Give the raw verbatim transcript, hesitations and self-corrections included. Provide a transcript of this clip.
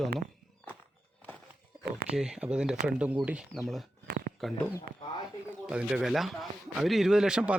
വന്നു. ഓക്കെ, അപ്പോൾ അതിന്റെ ഫ്രണ്ടും കൂടി നമ്മൾ കണ്ടു. അതിന്റെ വില അവർ ഇരുപത് ലക്ഷം.